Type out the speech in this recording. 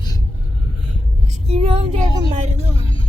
Steven ചേട്ടൻ മരുന്ന് വേണം.